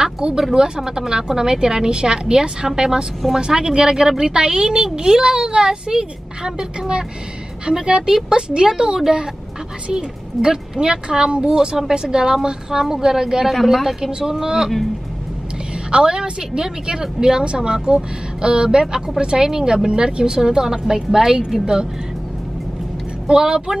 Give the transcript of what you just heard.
Aku berdua sama temen aku namanya Tiranisha, dia sampai masuk rumah sakit gara-gara berita ini. Gila gak sih? Hampir kena tipes. Dia tuh udah apa sih, GERD-nya kambuh sampai segala mah kambuh gara-gara berita Kim Sunoo. Awalnya masih dia mikir, bilang sama aku, "Beb, aku percaya ini nggak benar, Kim Sunoo tuh anak baik-baik gitu." Walaupun